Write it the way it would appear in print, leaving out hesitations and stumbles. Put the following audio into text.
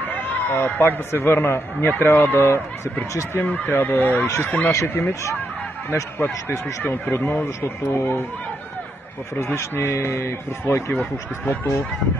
Пак да се върна, ние трябва да се пречистим, трябва да изчистим нашия имидж. Нещо, което ще е изключително трудно, защото в различни прослойки в обществото.